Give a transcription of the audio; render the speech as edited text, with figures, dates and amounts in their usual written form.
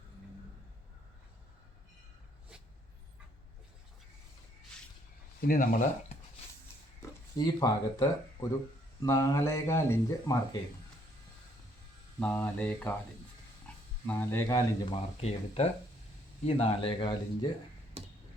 ഇനി നമ്മൾ ഈ ഭാഗത്ത് ഒരു 4.25 ഇഞ്ച് മാർക്ക് ചെയ്യുന്നു. 4.25 inch, 4.25 inch mark ചെയ്തിട്ട് ഈ 4.25 ഇഞ്ച്.